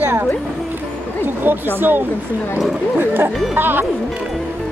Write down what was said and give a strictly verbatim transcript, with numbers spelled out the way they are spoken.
Tout gros qui sont. Comme si de rien n'était.